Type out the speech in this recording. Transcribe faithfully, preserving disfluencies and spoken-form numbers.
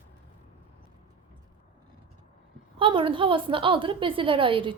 Hamurun havasını aldırıp bezelere ayıracağım.